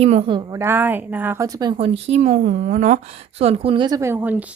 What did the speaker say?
โมโหได้นะคะ เขาจะเป็นคนขี้โมโหเนาะส่วนคุณก็จะเป็นคน